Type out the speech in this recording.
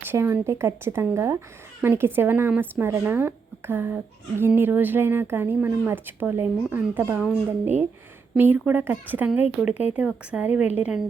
వచ్చామంటే ఖచ్చితంగా మనకి శివనామస్మరణ ఒక ఎన్ని రోజులైనా కానీ మనం మర్చిపోలేము, అంత బాగుందండి. మీరు కూడా ఖచ్చితంగా ఈ గుడికి అయితే ఒకసారి వెళ్ళి రండి.